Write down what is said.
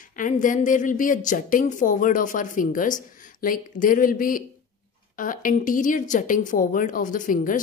And then there will be a jutting forward of our fingers, like there will be anterior jutting forward of the fingers.